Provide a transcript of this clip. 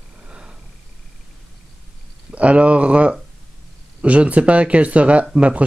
Alors, je ne sais pas quelle sera ma prochaine.